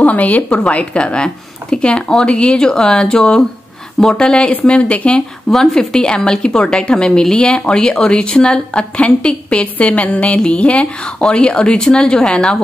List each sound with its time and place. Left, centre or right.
0.0 s a sound: left
0.5 s a woman's voice: left
5.5 s a woman's voice: centre